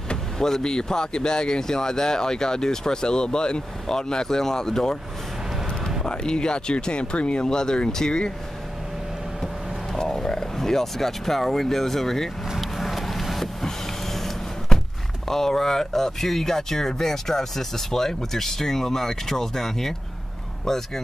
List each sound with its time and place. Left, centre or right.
0.4 s speech: left
6.0 s speech: left
7.4 s speech: left
9.9 s speech: centre
12.5 s a sound: centre
13.4 s vehicle: centre
14.7 s a sound: left
15.2 s speech: centre